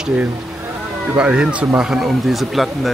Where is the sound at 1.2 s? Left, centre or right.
Centre.